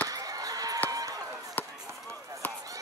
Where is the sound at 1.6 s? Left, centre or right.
Left.